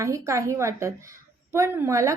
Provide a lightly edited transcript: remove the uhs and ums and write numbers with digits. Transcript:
नाही काही वाटत. पण मला.